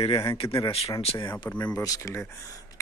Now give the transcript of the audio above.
Area है, कितने restaurants हैं यहाँ पर मेंबर्स के लिए?